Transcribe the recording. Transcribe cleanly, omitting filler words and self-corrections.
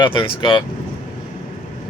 Пирятинська.